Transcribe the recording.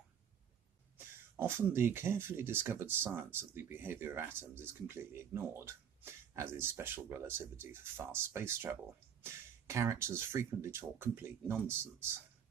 Often the carefully discovered science of the behavior of atoms is completely ignored, as is special relativity for fast space travel. Characters frequently talk complete nonsense.